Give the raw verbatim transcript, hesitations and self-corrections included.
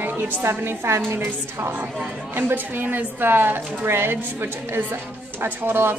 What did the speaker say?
Each seventy-five meters tall. In between is the bridge, which is a total of